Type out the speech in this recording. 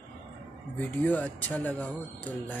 Video अच्छा लगा हो तो लाइक।